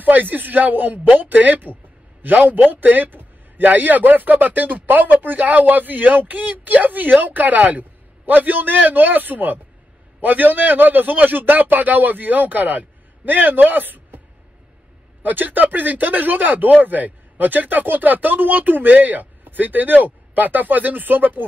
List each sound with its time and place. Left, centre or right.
0.0 s a man's voice: right
3.6 s speech: right
15.2 s speech: right